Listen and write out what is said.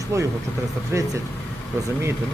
Його 430, розумієте?